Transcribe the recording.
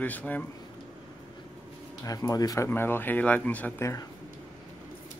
This lamp. I have modified metal halide inside there.